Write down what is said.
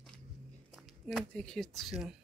Let me take you to.